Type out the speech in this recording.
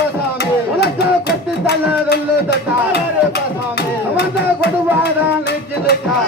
உலக கொட்டி தள்ள கொல்லு தட்டா. வந்த கொடுவாதான் நிற்கிருக்கா.